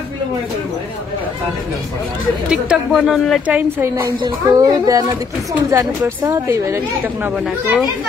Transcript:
TikTok बनाउनलाई time छैन एन्जलको, बिहानदेखि school जानुपर्छ, त्यही भएर टिकटक नबनाएको।